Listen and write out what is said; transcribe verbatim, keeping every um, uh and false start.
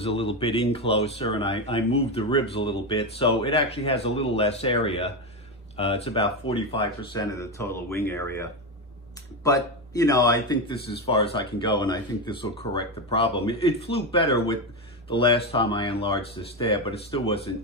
A little bit in closer, and I, I moved the ribs a little bit, so it actually has a little less area. Uh, it's about forty-five percent of the total wing area. But, you know, I think this is as far as I can go, and I think this will correct the problem. It, it flew better with the last time I enlarged the stab, but it still wasn't